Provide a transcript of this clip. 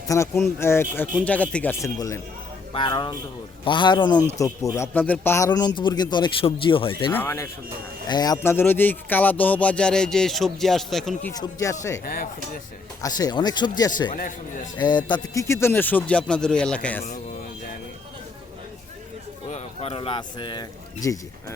থানা কোন জায়গা থেকে আসছেন বললেন? পাহাড় অনন্তপুর। পাহাড় অনন্তপুর। আপনাদের পাহাড় অনন্তপুর কিন্তু অনেক সবজিও হয়, তাই না? অনেক সবজি হয়। আপনাদের ওই যে কালাদহ বাজারে যে সবজি আসতো, এখন কি সবজি আসে? হ্যাঁ, সবজি আছে। আসে, অনেক সবজি আসে। অনেক সবজি আছে। তাতে কি কি ধরনের সবজি আপনাদের ওই এলাকায় আছে? মনে করুন যে করলা আছে। জি জি।